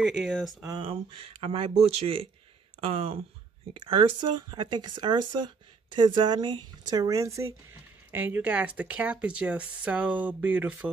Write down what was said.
Here is, I might butcher it, Ursa, I think it's Ursa Terzani Terenzi. And you guys, the cap is just so beautiful.